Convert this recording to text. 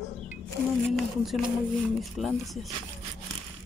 No, a mí me funcionan muy bien mis plantas y así.